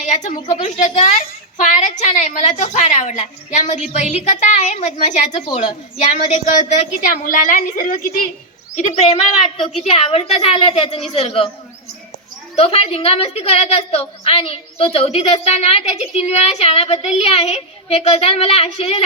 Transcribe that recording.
याचं मुखपृष्ठ तर फारच छान आहे, मला तो फार आवडला. यामधली पहिली कथा आहे मधमाशाचं पोळं. यामध्ये कळतं की त्या मुलाला निसर्ग किती किती प्रेमळ वाटतो, किती आवडता झाला त्याचा निसर्ग. तो फार धिंगामस्ती करत असतो आणि तो चौथीत असताना त्याची 3 वेळा शाळा बदलली आहे हे कळताना मला आश्चर्य.